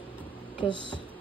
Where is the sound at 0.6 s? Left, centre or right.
Centre.